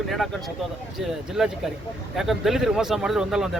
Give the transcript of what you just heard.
ನೇಣಾಕೊಂಡು ಸತ್ತೋದ ಜಿಲ್ಲಾಧಿಕಾರಿ. ಯಾಕಂದ್ರೆ ದಲಿತರಿಗೆ ಮೋಸ ಮಾಡಿದ್ರೆ ಒಂದಲ್ಲ ಒಂದು.